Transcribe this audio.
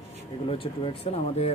এগুলো হচ্ছে 2XL। আমাদের।